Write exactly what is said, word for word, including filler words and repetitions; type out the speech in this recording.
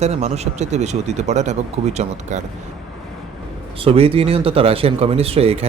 মানুষ সবচেয়ে বেশি অতিথিপরায়ণ এবং খুবই চমৎকার। সোভিয়েত ইউনিয়ন তথা রাশিয়ান কমিউনিস্টরা এখানে।